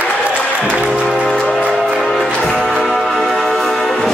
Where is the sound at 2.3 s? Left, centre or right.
Left.